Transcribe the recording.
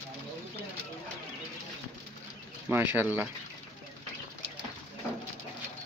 মাশাআল্লাহ।